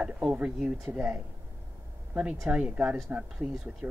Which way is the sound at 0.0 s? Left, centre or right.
Right.